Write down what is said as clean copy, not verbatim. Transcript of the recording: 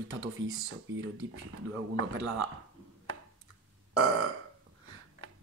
Risultato fisso, vi dirò di più, 2-1 per la.